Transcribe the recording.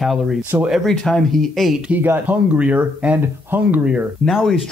Calories. So every time he ate, he got hungrier and hungrier. Now he's